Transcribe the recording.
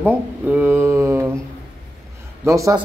Bon, donc ça.